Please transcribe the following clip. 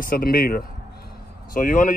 Of the meter. So you're going to